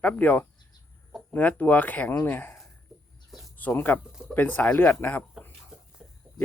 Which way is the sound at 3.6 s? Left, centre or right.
Left.